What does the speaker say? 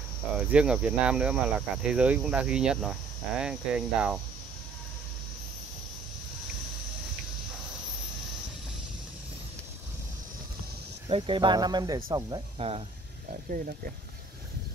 Riêng ở Việt Nam nữa mà là cả thế giới cũng đã ghi nhận rồi. Đấy, cây anh đào. Đây cây 3 năm em để sổng đấy. Đấy, cây nó kìa.